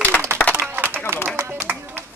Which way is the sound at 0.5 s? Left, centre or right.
Right.